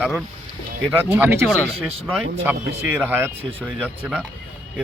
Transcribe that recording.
কারণ এটা 26-এ শেষ নয়, 26-এ এর হায়াত শেষ হয়ে যাচ্ছে না।